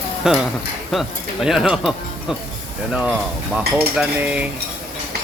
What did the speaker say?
Ayan o. Ayan o, mahogany.